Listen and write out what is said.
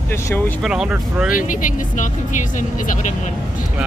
Just shows you put 100 through. The only thing that's not confusing is that we didn't win.